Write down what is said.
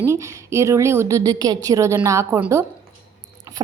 ಈರುಳ್ಳಿ ಉದ್ದುದ್ದಕ್ಕೆ ಹೆಚ್ಚಿರೋದನ್ನು ಹಾಕ್ಕೊಂಡು.